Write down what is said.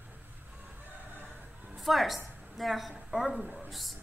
First, they are herbivores.